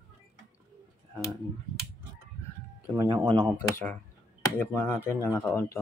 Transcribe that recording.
Yan. Ito man yung unang compressor. I-off muna natin na naka-on to.